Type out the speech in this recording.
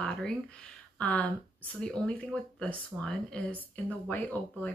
Flattering. So the only thing with this one is in the white opal, I